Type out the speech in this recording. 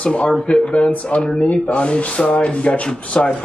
Some armpit vents underneath on each side. You got your side